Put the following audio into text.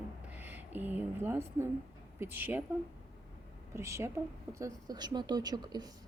І, власне, підщепа, прищепа, оце з цих шматочок із.